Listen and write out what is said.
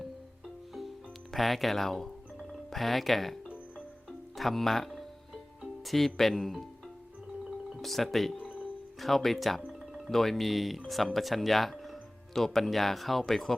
แพ้แก่เรา แพ้แก่ ธรรมะ ที่เป็น สติ เข้าไปจับโดยมีสัมปชัญญะ ตัวปัญญาเข้าไปควบ